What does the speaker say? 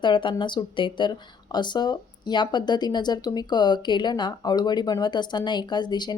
तळताना सुटते. तर असं या पद्धतीनं जर तुम्ही केलं ना, अळूवडी बनवत असताना एकाच दिशेने.